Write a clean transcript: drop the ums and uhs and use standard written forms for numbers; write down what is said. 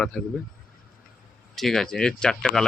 থাকবে, ঠিক আছে। এর চারটে কালার।